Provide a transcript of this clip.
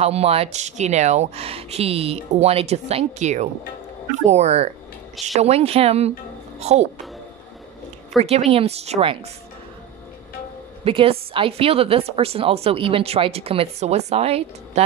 How much, he wanted to thank you for showing him hope, for giving him strength. Because I feel that this person also even tried to commit suicide.